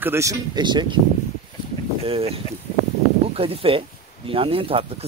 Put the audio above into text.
Arkadaşım eşek. Bu Kadife dünyanın en tatlı kızı.